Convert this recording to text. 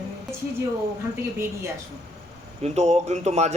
যে ও ওখান থেকে বেরিয়ে আসুক। কিন্তু ও কিন্তু মাঝে।